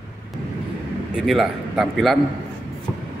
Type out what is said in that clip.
Inilah tampilan.